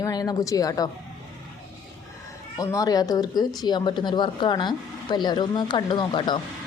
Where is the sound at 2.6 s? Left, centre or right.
Centre.